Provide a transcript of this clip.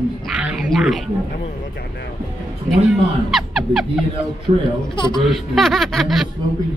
And waterfall. I'm on the lookout now. 20 miles of the D&L Trail traverse the gentle sloping.